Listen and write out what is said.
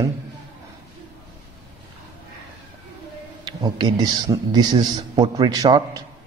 Okay, this is portrait shot.